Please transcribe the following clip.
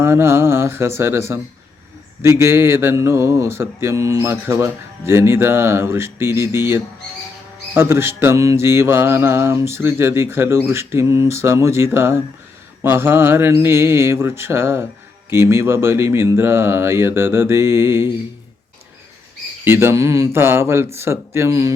നാനാഹസരസം ദിഗേതന്നോ സത്യം മഘവ ജനിതാ വൃഷ്ടിരിതി യത് അദൃഷ്ടം ജീവാനാം സൃജതി ഖലു വൃഷ്ടിം സമുചിതാം മഹാരണ്യേ വൃക്ഷ കിമിവ ബലിമിന്ദ്രായ ദദദേ. ഇദം താവൽ സത്യം.